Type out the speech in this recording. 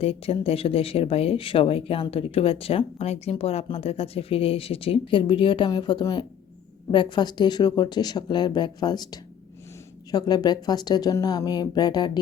দেখছেন দেশ ও দেশের বাইরে সবাইকে আন্তরিক শুভেচ্ছা। অনেকদিন পর আপনাদের কাছে ফিরে এসেছি। আজকের ভিডিওটা আমি প্রথমে ব্রেকফাস্ট দিয়ে শুরু করছি। সকালের ব্রেকফাস্টের জন্য আমি ব্রেড আর